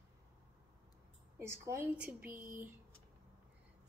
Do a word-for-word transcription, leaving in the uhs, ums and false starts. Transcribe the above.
Is going to be